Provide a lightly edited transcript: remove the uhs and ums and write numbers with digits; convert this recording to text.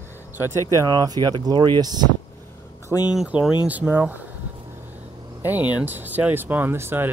So I take that off, you got the glorious clean chlorine smell. And SaluSpa on this side